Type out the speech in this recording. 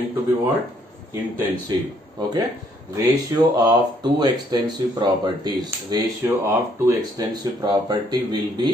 To be what? Intensive. Okay. Ratio of two extensive properties. Ratio of two extensive property will be.